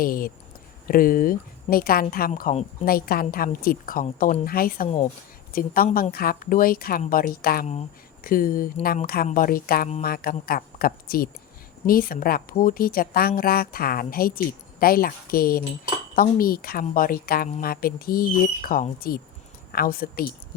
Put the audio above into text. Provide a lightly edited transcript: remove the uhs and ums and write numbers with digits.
ษ หรือในการทำจิตของตนให้สงบ จึงต้องบังคับด้วยคำบริกรรม คือนำคำบริกรรมมากำกับกับจิต นี่สำหรับผู้ที่จะตั้งรากฐานให้จิตได้หลักเกณฑ์ ต้องมีคำบริกรรมมาเป็นที่ยึดของจิต เอาสติ